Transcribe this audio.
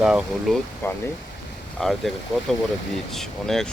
হলুদ পানি। আর দেখেন কত বড় বিচ, অনেক।